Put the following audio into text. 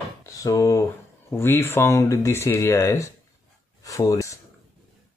So we found this area as 4.